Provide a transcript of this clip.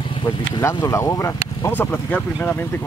pues vigilando la obra. Vamos a platicar primeramente con